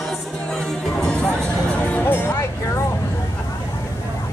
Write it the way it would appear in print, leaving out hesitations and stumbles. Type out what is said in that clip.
Oh, hi, Carol.